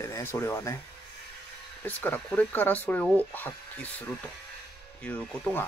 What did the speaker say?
ね、それはね。ですから、これからそれを発揮するということが。